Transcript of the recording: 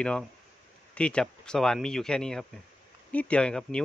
พี่น้อง ที่จับสว่านมีอยู่แค่นี้ครับ นิดเดียวเองครับนิ้ว